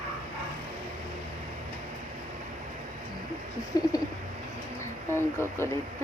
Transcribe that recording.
Ang kukulit.